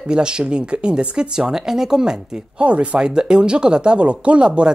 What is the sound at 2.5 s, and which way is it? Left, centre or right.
Speech, right.